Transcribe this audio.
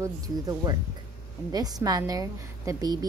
Do the work. In this manner, the baby